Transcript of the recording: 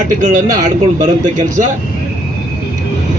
ನಾಟಕಗಳನ್ನು ಆಡ್ಕೊಂಡು ಬರೋಂಥ ಕೆಲಸ.